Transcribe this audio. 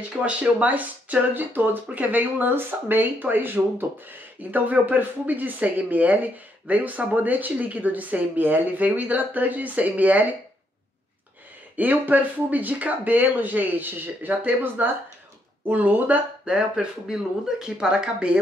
Que eu achei o mais tchan de todos, porque vem um lançamento aí junto. Então veio o perfume de 100 ml, veio o sabonete líquido de 100 ml, veio o hidratante de 100 ml e o perfume de cabelo, gente. Já temos o Luna, né? O perfume Luna aqui para cabelo.